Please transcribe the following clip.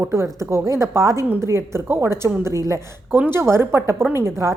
போட்டு வறுத்துக்கோங்க. இந்த பாதி முந்திரி எடுத்துருக்கோம், உடச்ச முந்திரி இல்லை. கொஞ்சம் வறுப்பட்டப்புறம் நீங்கள் திராட்சை.